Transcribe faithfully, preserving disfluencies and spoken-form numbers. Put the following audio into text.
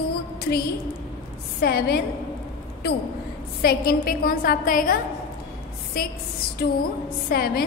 Two three seven two. Second पे कौन सा आपका आएगा? Six two seven.